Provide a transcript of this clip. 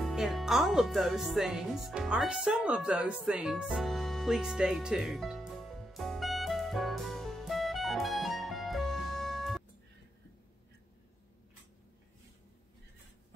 And all of those things are some of those things. Please stay tuned.